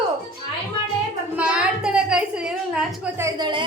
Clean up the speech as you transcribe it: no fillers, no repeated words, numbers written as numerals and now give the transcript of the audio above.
ಮಾಡ್ತಾಳೆ ಗೈಸ್, ಏನೋ ನಾಚ್ಕೋತಾ ಇದ್ದಾಳೆ.